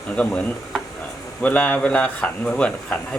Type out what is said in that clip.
มันก็เหมือน เวลาขันเพื่อนขันให้